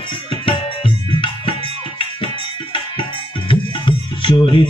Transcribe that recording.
শহীদ।